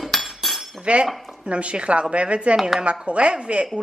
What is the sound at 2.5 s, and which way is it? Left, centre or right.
Speech, centre.